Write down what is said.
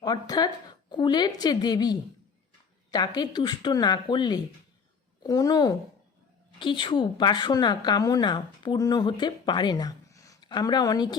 অর্থাৎ কুলের যে দেবী, তাকে তুষ্ট না করলে কোনো কিছু বাসনা কামনা পূর্ণ হতে পারে না। আমরা অনেকে।